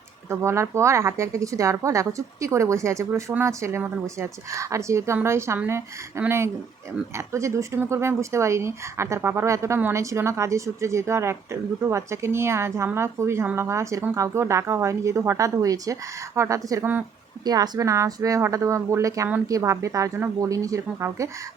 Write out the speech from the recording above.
তো বলার পর হাতে একটা কিছু দেওয়ার পর দেখো চুপটি করে বসে আছে, পুরো সোনা ছেলের মতন বসে আছে। আর যেহেতু আমরা এই সামনে মানে এত যে দুষ্টুমি করবে আমি বুঝতে পারিনি, আর তার পাপারও এতটা মনে ছিল না কাজের সূত্রে যেহেতু, আর একটা দুটো বাচ্চাকে নিয়ে ঝামেলা, খুবই ঝামেলা হয়। আর সেরকম কাউকেও ডাকা হয়নি, যেহেতু হঠাৎ হয়েছে, হঠাৎ সেরকম কে আসবে না আসবে হঠাৎ বললে কেমন কে ভাববে, তার জন্য বলিনি সেরকম কাউকে।